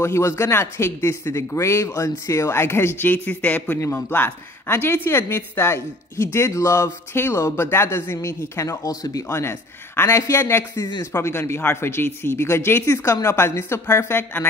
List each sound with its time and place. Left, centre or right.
0.0 s speech: left
9.3 s speech: left